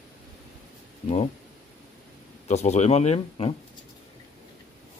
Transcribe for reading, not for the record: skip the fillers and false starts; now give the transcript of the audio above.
Ne? Das, was wir immer nehmen. Ne?